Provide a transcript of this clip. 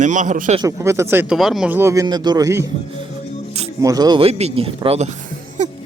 Нема грошей, щоб купити цей товар, можливо, він недорогий. Можливо, ви бідні, правда?